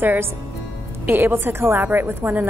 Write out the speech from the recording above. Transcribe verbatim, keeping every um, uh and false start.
Be able to collaborate with one another.